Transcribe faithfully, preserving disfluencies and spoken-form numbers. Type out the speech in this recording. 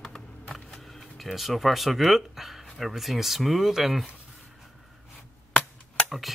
Okay, so far so good. Everything is smooth and okay.